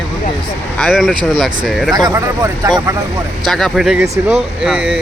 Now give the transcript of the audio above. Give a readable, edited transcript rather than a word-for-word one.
আইল্যান্ডের সাথে লাগছে। এটা চাকা ফাটার পরে, চাকা ফাটার পরে। চাকা ফেটে গেছিল।